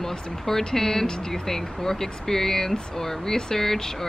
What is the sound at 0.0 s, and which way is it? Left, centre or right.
Speech, centre.